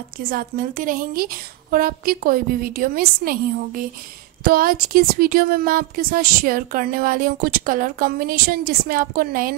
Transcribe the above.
के साथ मिलती रहेंगी और आपकी कोई भी वीडियो मिस नहीं होगी। तो आज की इस वीडियो में मैं आपके साथ शेयर करने वाली हूँ कुछ कलर कॉम्बिनेशन जिसमें आपको नए।